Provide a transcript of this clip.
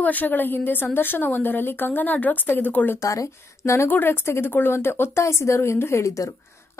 ವರ್ಷಗಳ ಹಿಂದೆ ಸಂದರ್ಶನವೊಂದರಲ್ಲಿ ಕಂಗನಾ ಡ್ರಗ್ಸ್ ತೆಗೆದುಕೊಳ್ಳುತ್ತಾರೆ, ನನಗೂ ಡ್ರಗ್ಸ್ ತೆಗೆದುಕೊಳ್ಳುವಂತೆ ಒತ್ತಾಯಿಸಿದರು ಎಂದು ಹೇಳಿದ್ದರು.